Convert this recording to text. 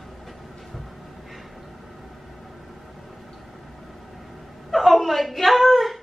Oh my god.